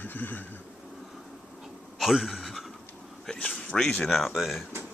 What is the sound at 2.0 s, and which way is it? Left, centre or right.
Speech, centre.